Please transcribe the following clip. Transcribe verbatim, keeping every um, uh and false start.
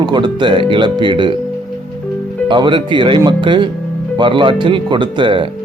கொடுத்த இழப்பீடு. அவருக்கு இறைமக்கள் வரலாற்றில் கொடுத்த.